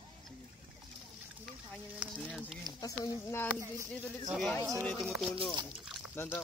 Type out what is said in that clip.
Sige, sa kanya na lang. Sige, sige. Tapos na dito sa bahay. Sige, saan yung tumutulo? Danda.